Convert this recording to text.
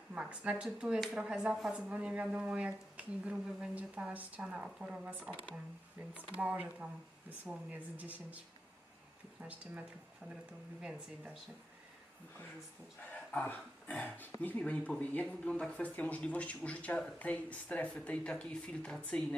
Max. Znaczy tu jest trochę zapas, bo nie wiadomo, jaki gruby będzie ta ściana oporowa z opon, więc może tam dosłownie z 10-15 metrów kwadratowych więcej da się wykorzystać. A niech mi Pani powie, jak wygląda kwestia możliwości użycia tej strefy, tej takiej filtracyjnej?